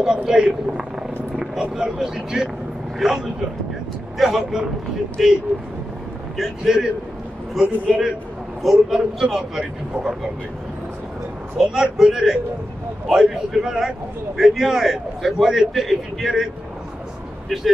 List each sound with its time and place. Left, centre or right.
0.0 s a man's voice: centre
11.6 s a man's voice: centre